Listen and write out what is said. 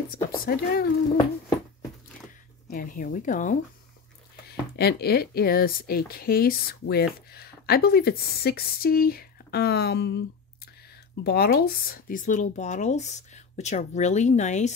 It's upside down. And here we go. And it is a case with, I believe it's 60 bottles, these little bottles, which are really nice.